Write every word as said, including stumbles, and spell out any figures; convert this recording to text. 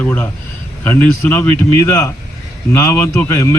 కూడా ఖండిస్తున్నా. వీటి మీద నా వంతు ఒక ఎమ్మెల్యే.